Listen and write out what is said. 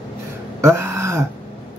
Ah!